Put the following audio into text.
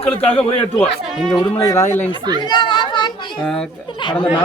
மக்களுக்காக உரையாற்றுவார். எங்கள் உடுமலை ராயல் லைன்ஸு கடந்த